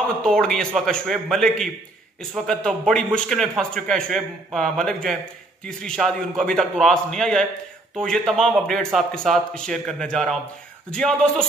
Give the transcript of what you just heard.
तोड़ गई इस वक्त शुएब मलिक की। इस वक्त तो बड़ी मुश्किल में फंस चुके हैं शुएब मलिक जो है, तीसरी शादी उनको अभी तक तो रास नहीं आई है। तो ये तमाम अपडेट्स आपके साथ शेयर करने जा रहा हूँ। तो जी हाँ दोस्तों,